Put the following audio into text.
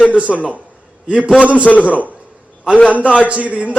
என்று சொன்னோம். இப்போதும் சொல்லுகிறோம். அது அந்த ஆட்சி, இது இந்த